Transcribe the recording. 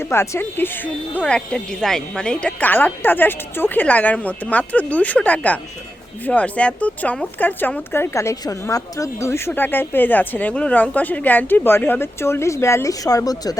পাচ্ছেন কি সুন্দর একটা ডিজাইন, মানে এটা কালারটা জাস্ট চোখে লাগার মতো। মাত্র 200 টাকা। ভিউয়ার্স, এত চমৎকার চমৎকার কালেকশন মাত্র 200 টাকায় পেয়ে যাচ্ছেন। এগুলো রং কষের গ্যারান্টি, বডি হবে 40-42 সর্বোচ্চ।